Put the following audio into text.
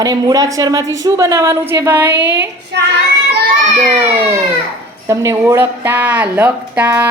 અને મૂળાક્ષરમાંથી શું બનાવવાનું છે ભાઈ? તમને ઓળખતા, લખતા.